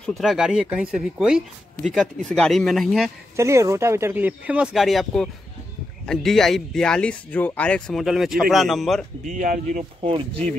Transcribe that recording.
सुथरा गाड़ी है, कहीं से भी कोई दिक्कत इस गाड़ी में नहीं है। चलिए रोटावेटर के लिए फेमस गाड़ी आपको DI 42 जो RX model में छपरा number BR 04 GB।